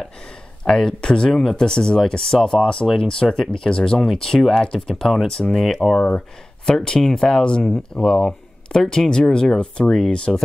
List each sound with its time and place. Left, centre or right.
0.7 s speech: centre
1.3 s speech: centre
1.6 s speech: centre
2.6 s speech: centre